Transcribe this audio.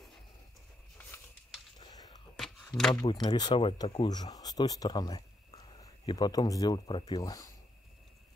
Надо будет нарисовать такую же с той стороны и потом сделать пропилы.